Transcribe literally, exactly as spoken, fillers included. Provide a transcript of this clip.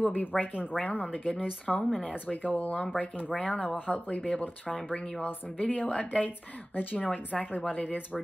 We'll be breaking ground on the Good News Home, and as we go along breaking ground, I will hopefully be able to try and bring you all some video updates, let you know exactly what it is we're